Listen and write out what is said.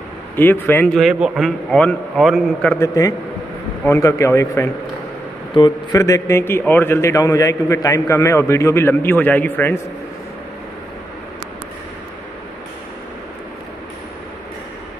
एक फ़ैन जो है वो हम ऑन कर देते हैं, ऑन करके आओ एक फ़ैन, तो फिर देखते हैं कि और जल्दी डाउन हो जाए, क्योंकि टाइम कम है और वीडियो भी लंबी हो जाएगी फ्रेंड्स।